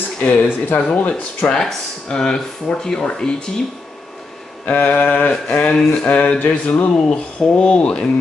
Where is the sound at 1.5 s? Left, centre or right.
Centre.